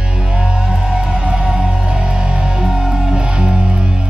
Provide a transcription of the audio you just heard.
(no speech)